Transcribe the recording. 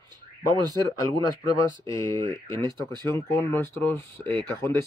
Vamos a hacer algunas pruebas en esta ocasión con nuestros cajón de